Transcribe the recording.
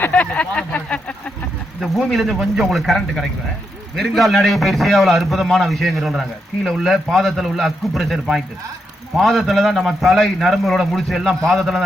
இந்த பூமியில இருந்து கொஞ்சம் உங்களுக்கு கரண்ட் கிடைக்கும். வெறுங்கால் நடை பயிற்சியே அவ்வளவு அற்புதமான விஷயங்கள் சொல்றாங்க. கீழே உள்ள பாதத்துல உள்ள அக்கு பிரஷர் பாயிண்ட், பாதத்துல தான் நம்ம தலை நரம்புகளோட முடிச்சு எல்லாம் பாதத்துல தான்.